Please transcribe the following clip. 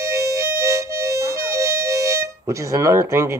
Which is another thing to